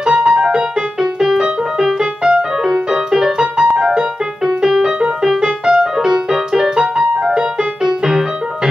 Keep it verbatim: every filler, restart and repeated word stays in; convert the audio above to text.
(no speech)